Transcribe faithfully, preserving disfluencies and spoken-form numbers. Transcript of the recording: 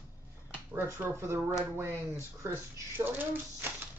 Retro for the Red Wings, Chris Chelios.